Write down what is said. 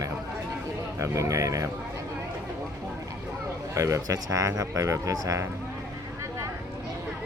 นะครับ ทำยังไงนะครับ ไปแบบช้าๆครับ ไปแบบช้าๆ